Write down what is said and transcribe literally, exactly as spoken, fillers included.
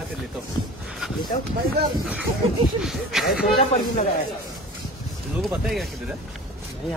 लेता हूँ। भाई, कौन सा परफ्यूम लगाया है? तुम लोगों को पता है क्या किधर है? नहीं।